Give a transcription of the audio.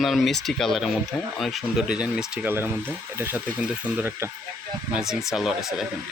আপনার মিষ্টি কালারের মধ্যে অনেক সুন্দর ডিজাইন, মিষ্টি কালারের মধ্যে। এটার সাথে কিন্তু সুন্দর একটা ম্যাচিং সালোয়ার আছে দেখেন।